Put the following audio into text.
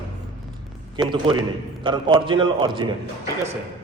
কিন্তু করি নাই, কারণ অরিজিনাল অরিজিনাল, ঠিক আছে।